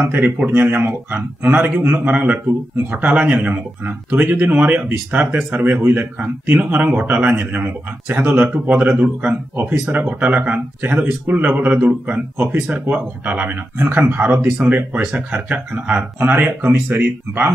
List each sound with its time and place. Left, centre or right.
0.0 s a man's voice: right
16.3 s a man's voice: right